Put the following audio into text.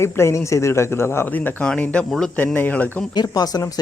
Pipe lining செய்து கிடக்குது. அதாவது இந்த காணின்ற முழு தென்னைகளுக்கும் நீர்ப்பாசனம்.